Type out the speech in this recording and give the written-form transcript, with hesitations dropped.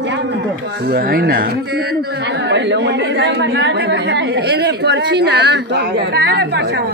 हुआ है ना। एने परछी ना।